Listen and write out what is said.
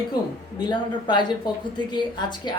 আলাইকুম, বিলাল এন্টারপ্রাইজের পক্ষ থেকে আজকে।